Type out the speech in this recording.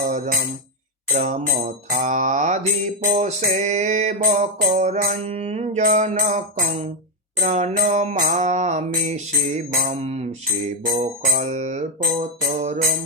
প্রমথাধিপ সেবকরঞ্জনকং প্রণমামি Shivam শিবকল্পতরুম।